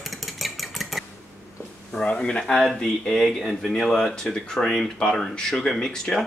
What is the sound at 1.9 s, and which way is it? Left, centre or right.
Speech, centre.